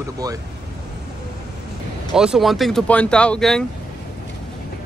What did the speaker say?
With the boy. Also, one thing to point out, gang.